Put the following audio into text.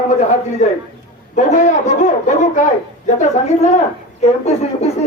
मध्ये हात दिली जाईल. बघूया, बघू बघू काय. ज्याचा सांगितलं ना की एमपीएससी, युपीएससी.